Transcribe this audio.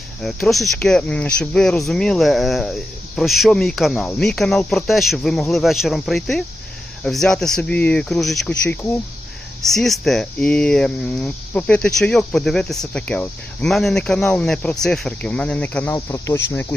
Трошечки, щоб ви розуміли, про що мій канал. Мій канал про те, щоб ви могли вечором прийти, взяти собі кружечку чайку, сісти і попити чайок, подивитися таке. От. В мене не канал не про циферки, в мене не канал про точну якусь.